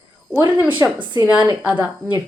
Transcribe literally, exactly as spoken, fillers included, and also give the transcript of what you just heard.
ഒരു നിമിഷം സിനാന് അതാ ഞെട്ടി.